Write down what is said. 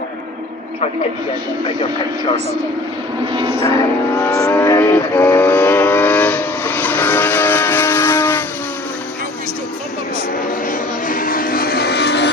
Trying to get the bigger picture.